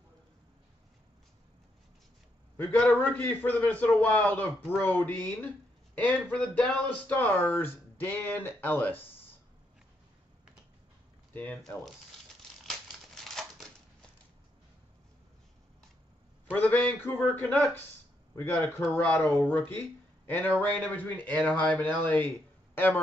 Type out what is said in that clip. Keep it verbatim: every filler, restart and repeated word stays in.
We've got a rookie for the Minnesota Wild of Brodin. And for the Dallas Stars, Dan Ellis. Dan Ellis. For the Vancouver Canucks, we got a Corrado rookie. And a random between Anaheim and L A.